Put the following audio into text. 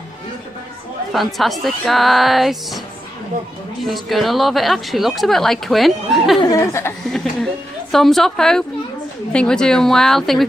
Fantastic, guys. She's gonna love it. It actually looks a bit like Quinn. Thumbs up, Hope. I think we're doing well. I think we've